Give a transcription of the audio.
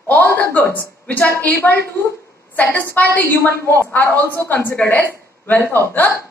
All the goods which are able to satisfy the human wants are also considered as wealth of the